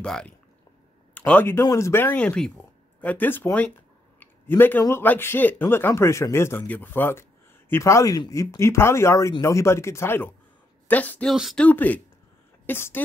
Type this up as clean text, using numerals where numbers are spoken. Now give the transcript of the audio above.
All you're doing is burying people. At this point, you're making them look like shit. And look, I'm pretty sure Miz doesn't give a fuck. He probably already know he about to get the title. That's still stupid. It's still